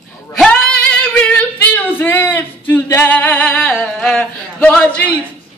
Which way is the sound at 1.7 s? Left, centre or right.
Left.